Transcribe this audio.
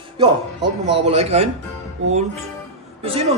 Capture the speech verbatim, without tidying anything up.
Ja, haut mir mal aber Like rein und wir sehen uns.